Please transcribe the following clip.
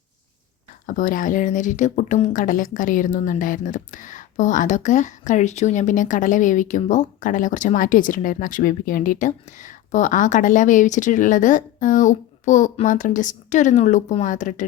അപ്പോൾ രാവിലെ എഴുന്നേറ്റിട്ട് പുട്ടും കടല കറിയായിരുന്നു ഇന്നുണ്ടായിരുന്നത്. അപ്പോൾ അതൊക്കെ കഴിച്ചു. ഞാൻ പിന്നെ കടല വേവിക്കുമ്പോൾ കടല കുറച്ച് മാറ്റി വെച്ചിട്ടുണ്ടായിരുന്നു അക്ഷു ബേബിക്ക് വേണ്ടിയിട്ട്. അപ്പോൾ ആ കടല വേവിച്ചിട്ടുള്ളത് ഉപ്പ് മാത്രം, ജസ്റ്റ് ഒരു നുള്ളു ഉപ്പ് മാത്രം.